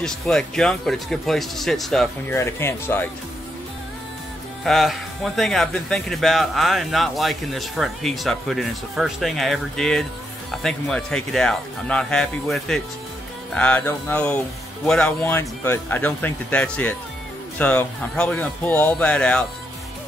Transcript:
Just collect junk, but it's a good place to sit stuff when you're at a campsite. One thing I've been thinking about, I am not liking this front piece I put in. It's the first thing I ever did. I think I'm going to take it out. I'm not happy with it. I don't know what I want, but I don't think that that's it. So I'm probably going to pull all that out.